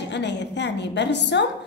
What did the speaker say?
أنا يا ثاني برسم.